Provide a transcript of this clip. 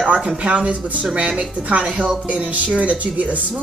Are compounded with ceramic to kind of help and ensure that you get a smooth.